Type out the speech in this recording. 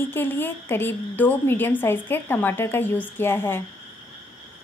के लिए करीब 2 मीडियम साइज़ के टमाटर का यूज़ किया है।